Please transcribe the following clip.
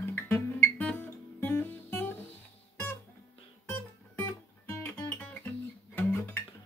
(no speech)